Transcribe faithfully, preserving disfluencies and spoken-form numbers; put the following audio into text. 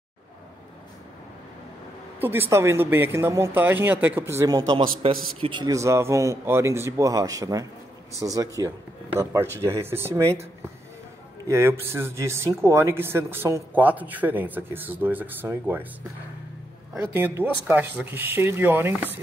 Tudo estava indo bem aqui na montagem, até que eu precisei montar umas peças que utilizavam O-rings de borracha, né? Essas aqui, ó, da parte de arrefecimento. E aí eu preciso de cinco O-rings, sendo que são quatro diferentes aqui, esses dois aqui são iguais. Aí eu tenho duas caixas aqui cheias de O-rings.